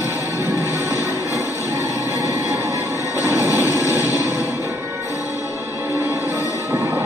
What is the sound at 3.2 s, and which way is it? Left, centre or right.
Train, right.